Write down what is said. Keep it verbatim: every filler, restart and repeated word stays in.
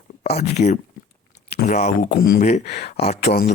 আজকে রাহু কুম্ভে আর চন্দ্র।